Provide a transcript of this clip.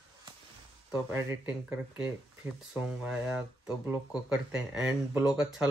तो अब एडिटिंग करके फिर सोऊंगा यार। तो ब्लॉग को करते हैं एंड। ब्लॉग अच्छा।